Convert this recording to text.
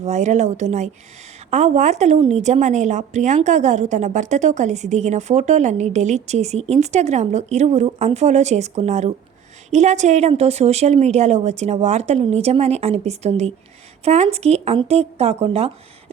Viral అవుతున్నాయి. ఆ వార్తలు నిజమనేలా ప్రియాంక గారు తన భర్తతో కలిసి దిగిన ఫోటోలన్నీ డిలీట్ చేసి ఇన్స్టాగ్రామ్లో ఇరువురు అన్ఫాలో చేసుకున్నారు. ఇలా చేయడంతో సోషల్ మీడియాలో వచ్చిన వార్తలు నిజమని అనిపిస్తుంది ఫ్యాన్స్కి. అంతేకాకుండా.